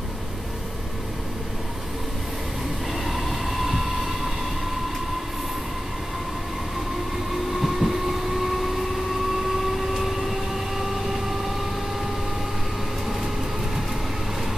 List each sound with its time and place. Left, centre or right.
2.9 s train: centre
7.6 s vehicle: centre
9.5 s vehicle: centre